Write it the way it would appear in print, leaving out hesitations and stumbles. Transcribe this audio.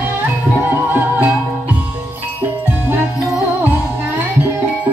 Bakul kayu.